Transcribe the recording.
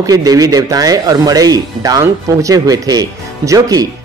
के देवी देवताएं और मड़ई डांग पहुंचे हुए थे, जो कि।